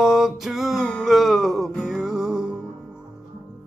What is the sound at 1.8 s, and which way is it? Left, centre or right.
Music, centre.